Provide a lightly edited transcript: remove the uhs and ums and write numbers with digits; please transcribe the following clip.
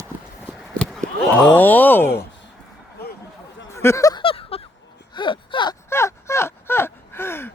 오.